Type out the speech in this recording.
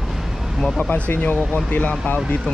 Kung mapapansin nyo, kukunti lang ang tao dito.